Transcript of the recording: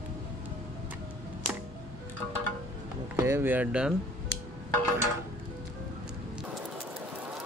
Okay, we are done.